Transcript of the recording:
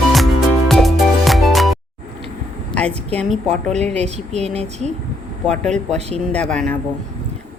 আজকে আমি পটলের রেসিপি এনেছি, পটল পসিন্দা বানাবো।